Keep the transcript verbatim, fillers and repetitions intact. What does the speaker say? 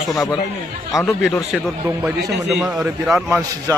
सनाफोर आंथ' बेदर सेदर दं बायदिसो मोन्दोंमोन, ओरै बिराद मानसि।